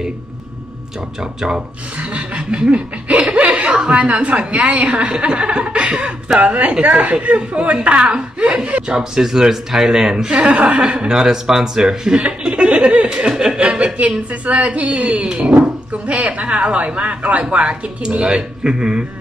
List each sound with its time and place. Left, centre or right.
2.0 s chuckle: right
3.7 s a woman's voice: right
9.2 s speech: centre
10.5 s a woman's voice: right
11.1 s speech: centre; by 13.3 s right
13.3 s chuckle: centre
14.4 s a woman's voice: right
18.2 s speech: centre